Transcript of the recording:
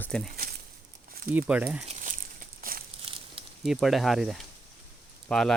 ತೋರಿಸ್ತೀನಿ. ಈ ಪಡೆ ಹಾರಿದೆ. ಪಾಲ.